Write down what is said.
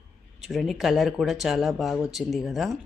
చూడండి, కలర్ కూడా చాలా బాగా వచ్చింది కదా.